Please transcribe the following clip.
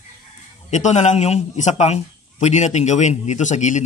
Ito na lang yung isa pang pwede natin gawin dito sa gilid.